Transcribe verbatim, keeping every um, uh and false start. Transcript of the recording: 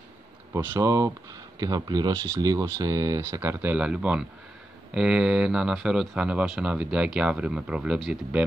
ποσό και θα πληρώσεις λίγο σε, σε καρτέλα. Λοιπόν, ε, να αναφέρω ότι θα ανεβάσω ένα βιντεάκι αύριο με προβλέψεις για την Πέμπτη.